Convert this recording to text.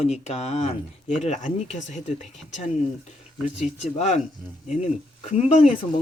거니까 얘를 안 익혀서 해도 되게 괜찮을 수 있지만 얘는 금방 해서.